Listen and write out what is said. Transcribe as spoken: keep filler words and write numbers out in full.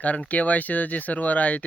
कारण के वाय सीचं जे सर्व्हर आहे ते.